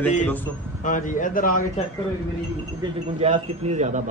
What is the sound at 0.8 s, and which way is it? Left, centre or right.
Speech, left.